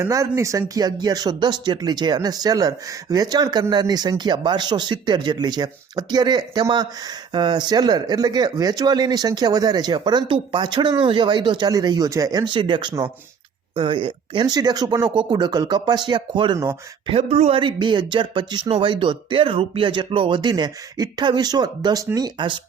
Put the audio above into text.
લેનારની સંખ્યા 1110 જેટલી છે અને સેલર, વેચાણ કરનારની સંખ્યા 1270 જેટલી છે. અત્યારે તેમાં સેલર એટલે કે વેચવાલીની સંખ્યા વધારે છે, પરંતુ પાછળનો જે વાયદો ચાલી રહ્યો છે એનસીડેક્સનો, એનસીડેક્સ ઉપરનો કોકુડકલ કપાસિયા ખોળનો ફેબ્રુઆરી 2025નો વાયદો 13 રૂપિયા જેટલો વધીને 2810ની આસપાસ.